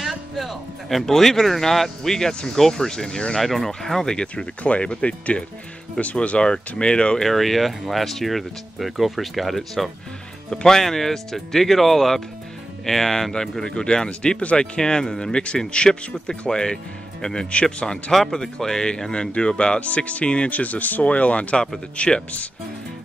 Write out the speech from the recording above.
And believe it or not, we got some gophers in here, and I don't know how they get through the clay, but they did. This was our tomato area, and last year the gophers got it. So the plan is to dig it all up, and I'm going to go down as deep as I can and then mix in chips with the clay, and then chips on top of the clay, and then do about 16 inches of soil on top of the chips.